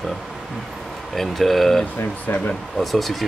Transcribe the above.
And 7. Also 60.